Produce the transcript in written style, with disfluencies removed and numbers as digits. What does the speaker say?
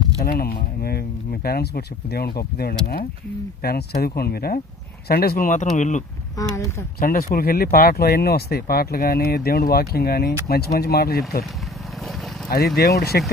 సరేనమ్మా, మీ పేరెంట్స్ కూడా చెప్పు, దేవుడు గొప్ప దేవుడనా. పేరెంట్స్ చదువుకోండి మీరు. సండే స్కూల్ మాత్రం వెళ్ళు. వెళ్తాం. సండే స్కూల్కి వెళ్ళి పాటలు అవన్నీ వస్తాయి. పాటలు కానీ దేవుడి వాక్యం కానీ మంచి మంచి మాటలు చెప్తారు. అది దేవుడి శక్తి.